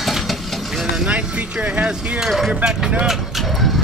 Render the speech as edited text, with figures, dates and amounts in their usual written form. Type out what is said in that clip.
And then a nice feature it has here, if you're backing up,